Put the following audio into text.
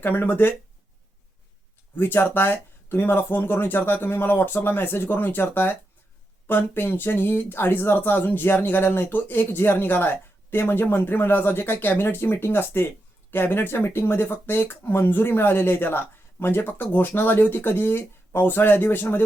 कमेंटमध्ये विचारताय, तुम्ही मला फोन करून विचारताय, तुम्ही मला व्हॉट्सअपला मेसेज करून विचारताय, पण पेन्शन ही 2500चा अजून GR निघालेला नाही. तो एक GR निघाला आहे, ते म्हणजे मंत्रिमंडळाचा जे काही कॅबिनेटची मिटिंग असते, कॅबिनेटच्या मिटिंगमध्ये फक्त एक मंजुरी मिळालेली आहे त्याला. म्हणजे फक्त घोषणा झाली होती कधी, पावसाळी अधिवेशनामध्ये.